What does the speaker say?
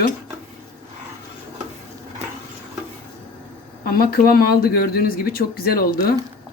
Ama kıvam aldı, gördüğünüz gibi çok güzel oldu.